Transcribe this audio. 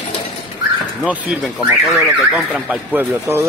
No sirven como todo lo que compran para el pueblo. Todo.